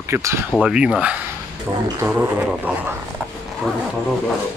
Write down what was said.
Лавина.